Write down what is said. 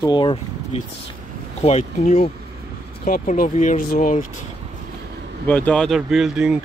Store, it's quite new, couple of years old, but the other building